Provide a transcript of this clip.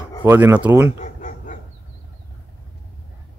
في وادي النطرون.